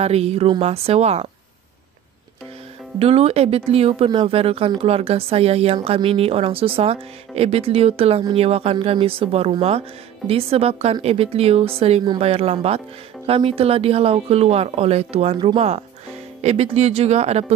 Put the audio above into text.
Dari rumah sewa. Dulu Ebit Lew pernah viralkan keluarga saya yang kami ini orang susah. Ebit Lew telah menyewakan kami sebuah rumah. Disebabkan Ebit Lew sering membayar lambat, kami telah dihalau keluar oleh tuan rumah. Ebit Lew juga ada.